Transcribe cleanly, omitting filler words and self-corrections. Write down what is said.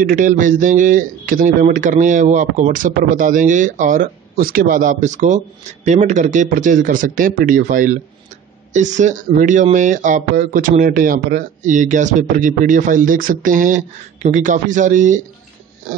Detail भेज देंगे, कितनी पेमेंट करनी है वो आपको व्हाट्सएप पर बता देंगे और उसके बाद आप इसको पेमेंट करके परचेज कर सकते हैं PDF file. इस वीडियो में आप कुछ मिनट यहाँ पर ये गैस पेपर की PDF file देख सकते हैं, क्योंकि काफ़ी सारी।